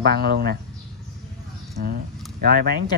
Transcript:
Băng luôn nè. Ừ. Rồi bán cho.